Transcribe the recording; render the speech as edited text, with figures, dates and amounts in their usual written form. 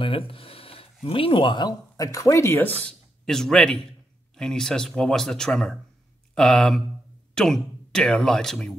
In it. Meanwhile, Aquadius is ready. And he says, what was the tremor? Don't dare lie to me.